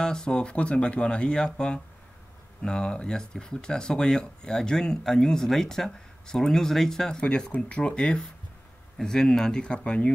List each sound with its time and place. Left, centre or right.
0.0 s speech: centre
7.5 s speech: left
7.8 s speech: centre